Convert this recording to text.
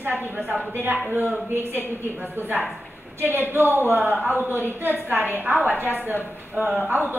Legislativă sau puterea executivă, scuzați. Cele două autorități care au această